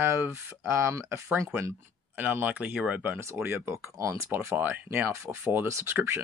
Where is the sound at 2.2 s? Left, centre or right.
Right.